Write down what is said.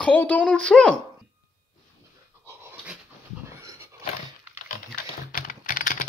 Call Donald Trump.